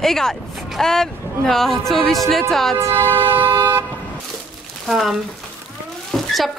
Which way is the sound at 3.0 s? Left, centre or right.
Right.